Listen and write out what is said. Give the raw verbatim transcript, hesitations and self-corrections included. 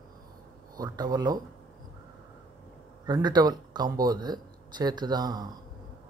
ஒரு டவலோ ரெண்டு towel combo அது சேர்த்து தான்.